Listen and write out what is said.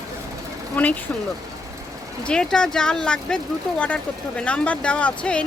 অনেক সুন্দর। যেটা যার লাগবে দ্রুত অর্ডার করতে হবে, নাম্বার দেওয়া আছে। এই।